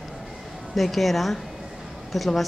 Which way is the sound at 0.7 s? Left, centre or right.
Centre.